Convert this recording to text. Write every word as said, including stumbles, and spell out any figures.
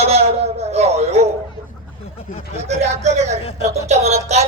हो, हो. तरी अक्कल आहे का रे? तर तुमच्या मनात काय?